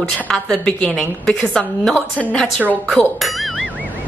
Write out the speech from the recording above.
At the beginning because I'm not a natural cook.